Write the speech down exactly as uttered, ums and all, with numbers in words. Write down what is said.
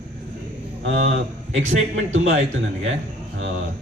Excitement ತುಂಬ ಆಯಿತು ನನಗೆ.